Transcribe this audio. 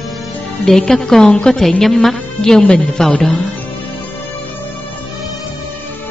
Để các con có thể nhắm mắt gieo mình vào đó.